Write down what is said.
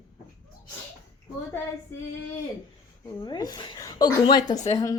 কোথায়? ও ঘুমাইতেছে এখন।